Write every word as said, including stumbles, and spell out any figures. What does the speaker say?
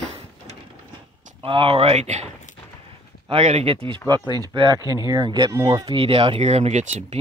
All right. I gotta get these bucklings back in here and get more feed out here. I'm gonna get some